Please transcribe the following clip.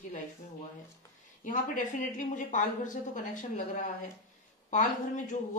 की लाइफ में हुआ है। यहाँ पे डेफिनेटली मुझे पालघर से तो कनेक्शन लग रहा है। पालघर में जो हुआ।